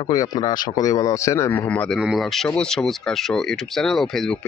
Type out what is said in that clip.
করি আপনারা সকলেই ভালো আছেন। আমি মোহাম্মদ এনামুল হক সবুজ, সবুজ কার show YouTube channel ও ফেসবুক।